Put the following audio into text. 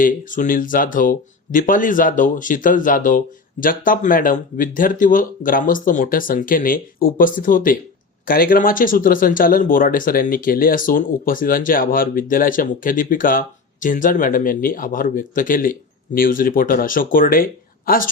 Sunil Jadhav, Deepali Jadhav, Sheetal Jadhav, Jagtap madam, विद्यार्थी व ग्रामस्थ मोठ्या संख्येने उपस्थित होते. कार्यक्रमाचे सूत्रसंचालन बोराडे सर यांनी केले असून उपस्थितांचे आभार विद्यालयाच्या मुख्याध्यापिका झेंजाड मॅडम यांनी आभार व्यक्त केले. न्यूज रिपोर्टर अशोक कोरडे, आज.